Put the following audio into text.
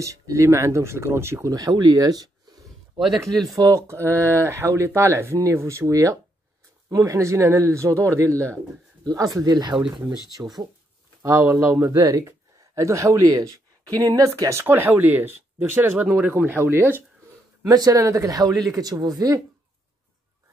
اللي ما عندهمش ال crunchy يكونوا حوليات، وهذاك اللي الفوق حولي طالع في ال niveau شوية. المهم حنا جينا هنا للجذور ديال الأصل ديال الحولي كما تشوفوا. والله ما بارك، هادو حوليات. كاينين الناس كيعشقوا الحوليات، داكشي علاش بغيت نوريكم الحوليات. مثلا هذاك الحولي اللي كتشوفوا فيه.